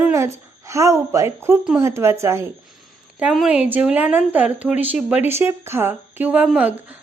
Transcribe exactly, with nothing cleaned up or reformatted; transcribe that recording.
म्हणूनच हा उपाय खूप महत्त्वाचा आहे. त्यामुळे जेवल्यानंतर थोडीशी बडीशेप खा किंवा मग.